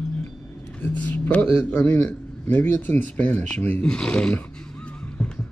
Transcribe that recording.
It's probably, I mean, maybe it's in Spanish and we don't know.